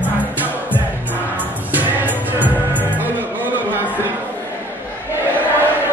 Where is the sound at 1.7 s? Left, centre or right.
Right.